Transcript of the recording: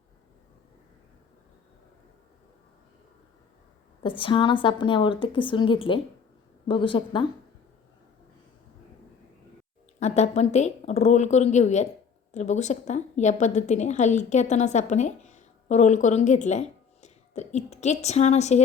तर छान असं आपण यावरती किसून घेतले, बघू शकता. आता आपण ते रोल करून घेऊयात. तर बघू शकता या पद्धतीने हलक्या हातानं असं आपण हे रोल करून घेतलं आहे. तर इतके छान असे हे.